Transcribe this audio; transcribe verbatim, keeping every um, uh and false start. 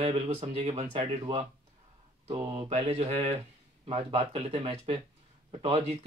बिल्कुल समझे कि वन साइडेड हुआ। तो पहले जो है आज बात कर लेते हैं मैच पे। तो टॉस जीत।